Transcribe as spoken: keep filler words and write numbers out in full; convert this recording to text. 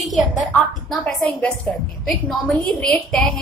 के अंदर आप इतना पैसा इन्वेस्ट करते हैं तो एक नॉर्मली रेट तय है।